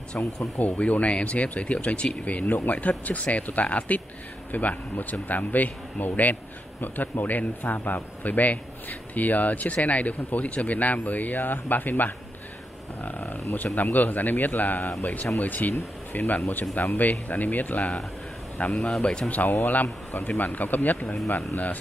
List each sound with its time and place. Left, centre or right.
0.2 s a man's voice: left
18.9 s speech: centre
19.5 s a man's voice: left